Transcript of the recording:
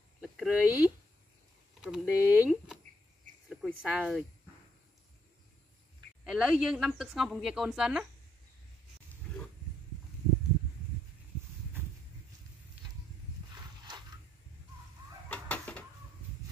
ស្លឹកគ្រៃ រំដេង ស្លឹកក្រូចសើច។ ឥឡូវយើងដាំទឹកស្ងោរពងទាកូនសិនណា។